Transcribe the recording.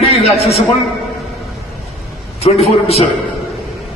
Is accessible 24/7.